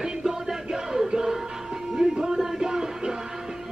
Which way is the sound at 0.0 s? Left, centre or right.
Centre.